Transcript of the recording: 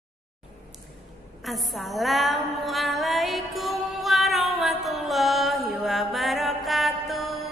Assalamualaikum warahmatullahi wabarakatuh.